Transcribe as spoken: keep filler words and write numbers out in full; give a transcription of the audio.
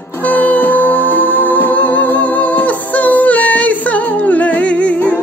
Oh, soleil, soleil.